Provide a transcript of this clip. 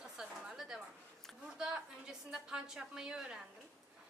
Tasarımlarla devam ediyorum. Burada öncesinde punch yapmayı öğrendim.